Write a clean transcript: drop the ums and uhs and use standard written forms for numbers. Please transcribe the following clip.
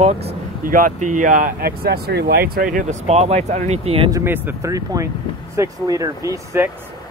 Hooks. You got the accessory lights right here, the spotlights underneath the engine base, the 3.6 liter V6.